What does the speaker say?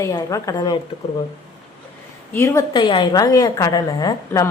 ரூபா கடனை எடுத்துக்கிடுவோம். 25,000 ரூபாய் கடனை நம்ம.